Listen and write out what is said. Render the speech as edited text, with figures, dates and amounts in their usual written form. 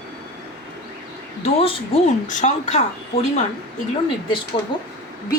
দোষ, গুণ, সংখ্যা, পরিমাণ এগুলো নির্দেশ করব।